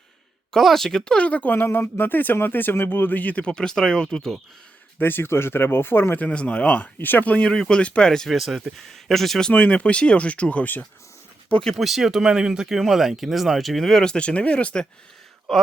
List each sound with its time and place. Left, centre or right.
0.5 s speech: centre
4.9 s speech: left
6.1 s speech: left
7.5 s speech: centre
9.5 s speech: left
11.6 s speech: centre